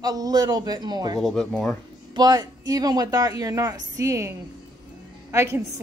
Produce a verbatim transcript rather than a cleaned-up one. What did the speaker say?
A little bit more. A little bit more. But even with that, you're not seeing. I can